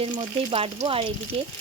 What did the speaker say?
মধ্যেই বাটবো। আর এদিকে